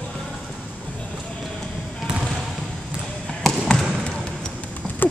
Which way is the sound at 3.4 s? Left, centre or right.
Centre.